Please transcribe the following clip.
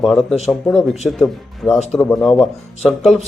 ભારતને સંપૂર્ણ વિકસિત રાષ્ટ્ર બનાવવા સંકલ્પ.